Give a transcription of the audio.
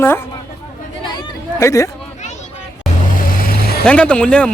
ಐತಿ. ಹೆಂಗಂತ ಮೂಲ್ಯ?